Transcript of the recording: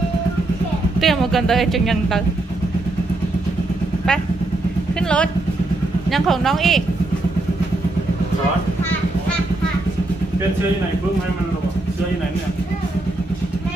เตรียมมากันเลยจึงยังเตอ ไป ขึ้นรถ ยังของน้องอีก สอน เปลี่ยนเสื้ออยู่ไหนเพิ่มให้มันหรอเสื้ออยู่ไหนเนี่ย